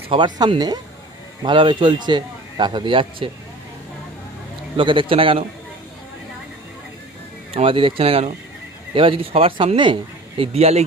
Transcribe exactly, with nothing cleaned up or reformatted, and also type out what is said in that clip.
সবার সামনে ভালোভাবে চলছে, রাস্তা দিয়ে যাচ্ছে, লোকে দেখছে না কেন? আমাদের দেখছে না কেন? এবার যদি সবার সামনে এই দেয়ালে।